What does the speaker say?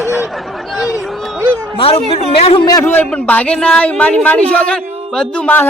મારું બેટું મેઠું મેઠું હોય પણ ભાગે ના આવી. માની માની શોખન બધું.